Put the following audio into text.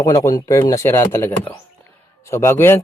Ako na confirm na sira talaga to. So bago yan,